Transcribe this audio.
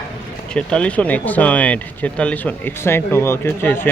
4661, 4661નો ભાવ થયો છે.